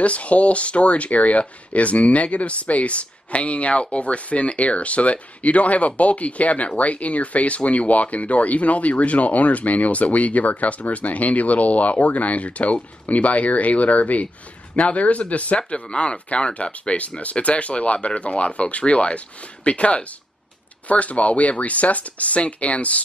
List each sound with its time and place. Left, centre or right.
0.0 s speech: left
15.7 s speech: left